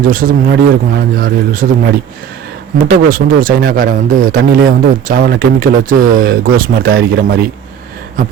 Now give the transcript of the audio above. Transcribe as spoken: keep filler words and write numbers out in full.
வருஷத்துக்கு முன்னாடியே இருக்கும், நாலஞ்சு ஆறு ஏழு வருஷத்துக்கு முன்னாடி. முட்டைக்கோஸ் வந்து ஒரு சைனாக்காரன் வந்து தண்ணியிலே வந்து ஒரு சாதாரண கெமிக்கல் வச்சு கோஸ் மாதிரி தயாரிக்கிற மாதிரி.